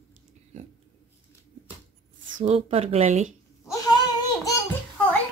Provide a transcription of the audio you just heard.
Super Gulali. We did whole.